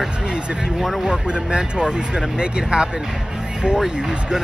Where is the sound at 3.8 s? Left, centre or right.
Centre.